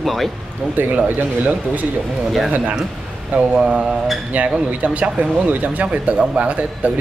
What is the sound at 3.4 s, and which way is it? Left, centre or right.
Speech, centre.